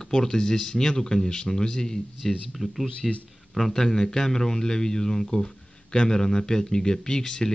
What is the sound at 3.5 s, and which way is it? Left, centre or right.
Speech, centre.